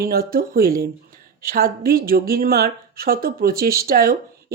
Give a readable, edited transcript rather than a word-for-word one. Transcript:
পরিণত হইলেন। সাধ্বী যোগিনমার শত প্রচেষ্টায়ও।